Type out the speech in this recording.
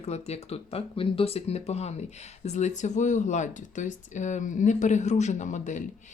Як тут, так? Він досить непоганий, з лицьовою гладдю, тобто не перегружена модель.